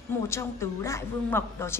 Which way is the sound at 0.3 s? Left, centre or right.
Centre.